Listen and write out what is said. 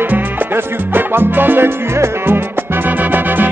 Decirte cuánto te quiero.